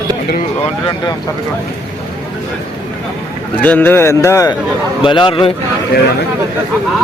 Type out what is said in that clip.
ഇതെന്ത് എന്താ വില പറഞ്ഞു? ഏതാണ്?